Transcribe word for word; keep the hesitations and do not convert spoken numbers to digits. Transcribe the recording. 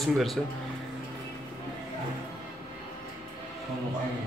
Берсе.